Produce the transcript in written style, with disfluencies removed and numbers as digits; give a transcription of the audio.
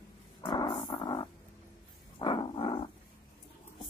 (no speech)